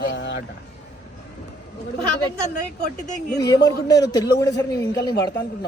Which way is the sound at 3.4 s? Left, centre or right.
Centre.